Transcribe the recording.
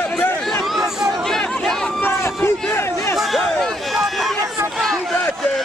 Move back there.